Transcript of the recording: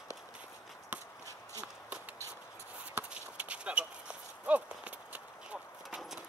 Step up. Oh.